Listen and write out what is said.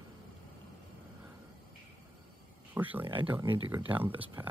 Fortunately, I don't need to go down this path.